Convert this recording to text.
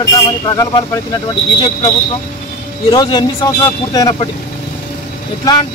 పెడతామని ప్రగల్భాలు పలికినటువంటి బీజేపీ ప్రభుత్వం ఈరోజు 8 సంవత్సరాలు పూర్తయినప్పటికీ ఎట్లాంటి